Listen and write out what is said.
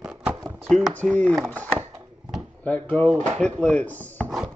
Two teams that go hitless.